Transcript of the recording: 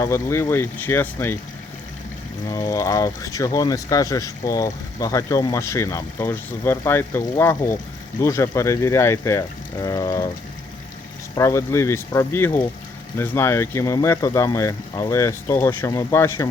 Справедливий, чесний. Ну, а чого не скажеш по багатьом машинам. Тож звертайте увагу, дуже перевіряйте справедливість пробігу. Не знаю, якими методами, але з того, що ми бачимо.